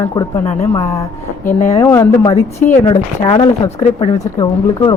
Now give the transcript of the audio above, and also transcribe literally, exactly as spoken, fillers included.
கொடுப்பேன் நான். ம என்னையும் வந்து மதித்து என்னோடய சேனலை சப்ஸ்கிரைப் பண்ணி வச்சுருக்கேன் உங்களுக்கும்.